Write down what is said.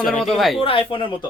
মতো ভাই। পুরো আইফোনের মতো।